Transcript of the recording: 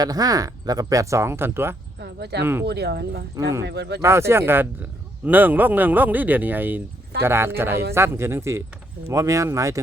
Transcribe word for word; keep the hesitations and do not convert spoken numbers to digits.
ดห้าแล้วก็แปดสองท่านตัว ค่ะบ่จับคู่เดียวแม่นบ่จับให้เบิดบ่จับ บ่าวเสี่ยงก็เนื่องลงเนื่องลงนี่เดี๋ยวนี้ไอ้กระดาษกระไดสั้นขึ้นจังซี่บ่แม่นหมายถึง